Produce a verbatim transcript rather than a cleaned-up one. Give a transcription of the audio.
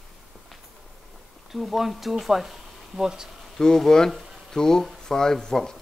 اثنين فاصلة خمسة وعشرين فولت. اثنين فاصلة خمسة وعشرين فولت.